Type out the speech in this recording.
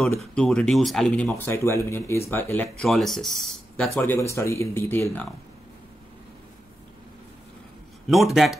To reduce aluminium oxide to aluminium is by electrolysis. That's what we are going to study in detail now. Note that